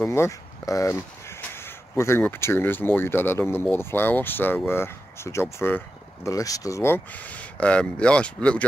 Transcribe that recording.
Them though. One thing with petunias, the more you deadhead them, the more the flower, so it's a job for the list as well. The ice, little.